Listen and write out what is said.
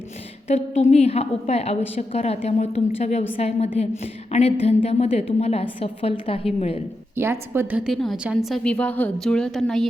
तर तुम्ही हा उपाय अवश्य करा, त्यामुळे तुमच्या व्यवसायामध्ये आणि धंद्यामध्ये तुम्हाला सफलताही मिळेल. याच पद्धतीनं ज्यांचा विवाह जुळत नाही.